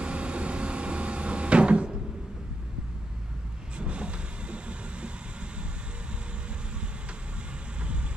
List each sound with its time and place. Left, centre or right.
0.0 s music: right
3.7 s vehicle: right
7.8 s rain: right